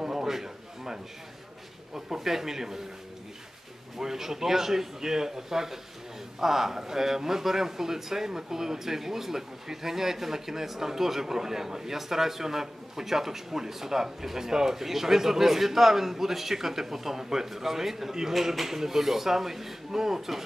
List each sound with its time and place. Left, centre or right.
0.0 s a sound: centre
2.0 s a man's voice: centre
4.0 s a man's voice: centre